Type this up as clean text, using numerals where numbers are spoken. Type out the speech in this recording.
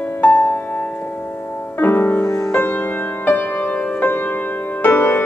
(no speech)